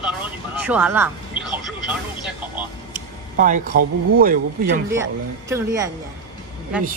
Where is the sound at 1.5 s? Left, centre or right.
Centre.